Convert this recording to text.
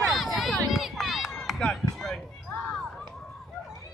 You got this, Ray.